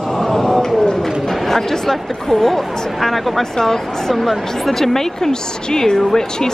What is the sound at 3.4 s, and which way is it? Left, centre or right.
Speech, centre.